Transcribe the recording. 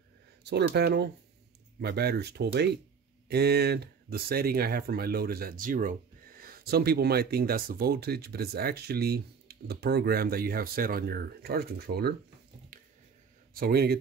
Solar panel, my battery is 12.8, and the setting I have for my load is at 0. Some people might think that's the voltage, but it's actually the program that you have set on your charge controller. So we're gonna get